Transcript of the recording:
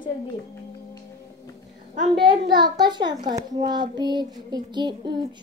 Değil. Ama benim daha kaç tane kartım var? 1, 2, 3,